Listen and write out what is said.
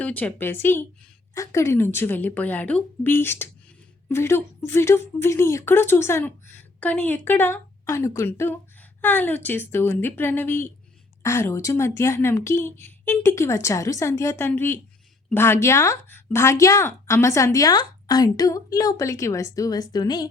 చెప్పేసి అక్కడి నుంచి వెళ్ళిపోయాడు బీస్ట్. వీడు వీడు వీడిని ఎక్కడో చూశాను, కానీ ఎక్కడా అనుకుంటూ ఆలోచిస్తూ ఉంది ప్రణవి. ఆ రోజు మధ్యాహ్నంకి ఇంటికి వచ్చారు సంధ్యా తండ్రి. భాగ్యా, భాగ్యా, అమ్మ సంధ్య అంటూ లోపలికి వస్తూ వస్తూనే.